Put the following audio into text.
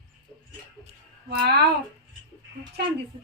Wow, खूप छान दिसत.